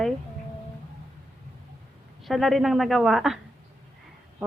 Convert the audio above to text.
Siya na rin ang nagawa.